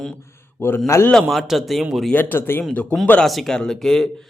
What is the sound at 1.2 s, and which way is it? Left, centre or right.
Speech, centre.